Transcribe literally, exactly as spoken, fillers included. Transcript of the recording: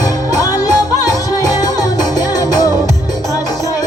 ভালোবাসা এমন কেন হাসাই।